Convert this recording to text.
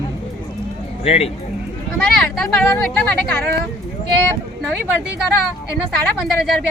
Ready. અમારે હડતાલ પાડવાનું એટલા માટે કારણ કે નવી ભરતી કરો એનો 15,500 રૂપિયા.